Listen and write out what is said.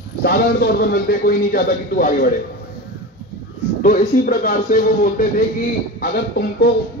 साधारण तौर पर मिलते हैं, कोई नहीं चाहता कि तू आगे बढ़े। तो इसी प्रकार से वो बोलते थे कि अगर तुमको।